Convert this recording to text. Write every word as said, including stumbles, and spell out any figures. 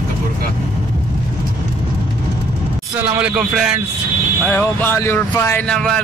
का बुरका। अस्सलाम वालेकुम friends, I hope all you fine and well.